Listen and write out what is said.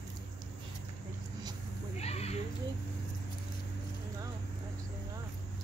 Wait, New Jersey? No, actually not.